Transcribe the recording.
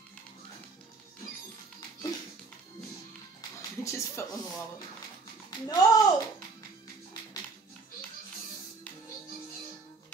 I just fell in the lava. No!